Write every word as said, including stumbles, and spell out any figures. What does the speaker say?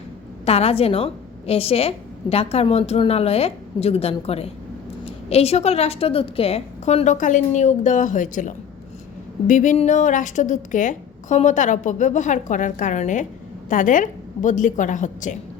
তারা যেন এসে ঢাকার মন্ত্রণালয়ে যোগদান করে। এই সকল রাষ্ট্রদূতকে খণ্ডকালীন নিয়োগ দেওয়া হয়েছিল। বিভিন্ন রাষ্ট্রদূতকে ক্ষমতার অপব্যবহার করার কারণে তাদের বদলি করা হচ্ছে।